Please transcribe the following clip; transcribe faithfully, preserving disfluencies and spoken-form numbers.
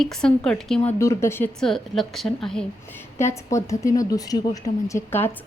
संकट किंवा दुर्दशेचं लक्षण आहे. त्याच पद्धतीनं दुसरी गोष्ट म्हणजे काच.